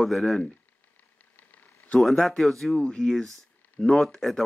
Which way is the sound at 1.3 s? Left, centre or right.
Left.